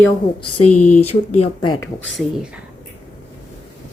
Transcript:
ยว64ชุดเดียว864ค่ะ